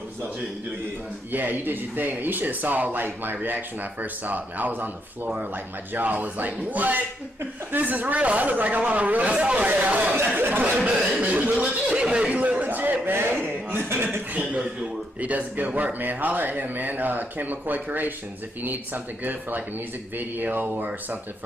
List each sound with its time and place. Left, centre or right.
1.3 s speech: right
10.3 s speech: right
11.6 s speech: right
12.4 s a sound: right
13.4 s chuckle: right
14.3 s speech: right
20.2 s speech: right